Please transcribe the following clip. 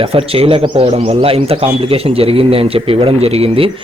Refer చేయలేకపోవడం వల్ల ఇంత complication జరిగింది అని చెప్పి ఇవ్వడం జరిగింది.